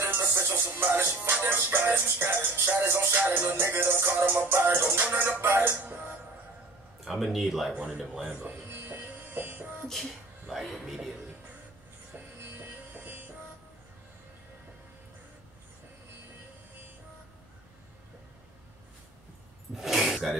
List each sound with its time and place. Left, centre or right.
0.4 s music: right
3.3 s music: right
3.6 s music: right
7.1 s a man's voice: centre
7.7 s speech: centre
8.0 s a man's voice: centre
8.3 s speech: right
8.6 s music: right
10.5 s a man's voice: centre
12.4 s music: right
19.7 s a sound: centre